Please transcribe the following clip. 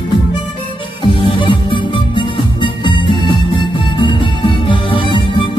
(no speech)